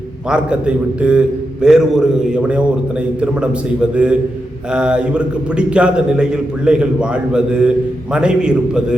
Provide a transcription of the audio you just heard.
மார்க்கத்தை விட்டு வேறு ஒரு எவனையோ ஒருத்தனை திருமணம் செய்வது, இவருக்கு பிடிக்காத நிலையில் பிள்ளைகள் வாழ்வது, மனைவி இருப்பது.